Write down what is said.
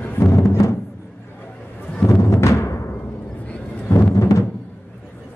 (no speech)